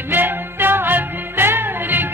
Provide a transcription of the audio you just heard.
لا تعبنا.